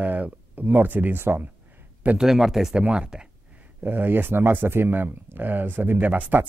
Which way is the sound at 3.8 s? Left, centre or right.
Right.